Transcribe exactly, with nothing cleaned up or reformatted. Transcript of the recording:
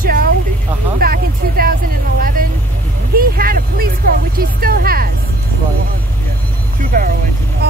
Show Uh-huh. back in two thousand eleven. He had a police car, which he still has. Right. Yeah. Two barrel engine.